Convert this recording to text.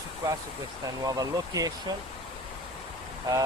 Qua su questa nuova location.